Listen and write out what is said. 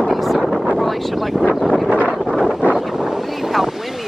So probably should like I can't believe how windy